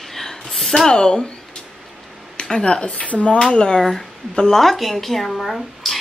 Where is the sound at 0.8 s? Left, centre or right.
Left.